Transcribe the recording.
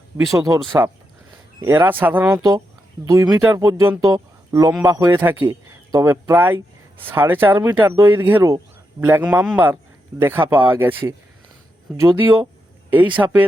বিষধর সাপ। এরা সাধারণত 2 মিটার পর্যন্ত লম্বা হয়ে থাকে, তবে প্রায় 4.5 মিটার দৈর্ঘ্যেরও ব্ল্যাক মাম্বার দেখা পাওয়া গেছে। যদিও এই সাপের।